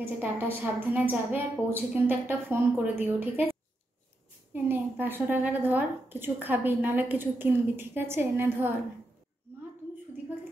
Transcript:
ঠিক আছে, টাটা, সাবধানে যাবে আর পৌঁছে কিন্তু একটা ফোন করে দিও, ঠিক আছে? এনে 500 টাকাটা ধর, কিছু খাবি নাহলে কিছু কিনবি, ঠিক আছে? এনে ধর। মা, তুমি সুদীপাকে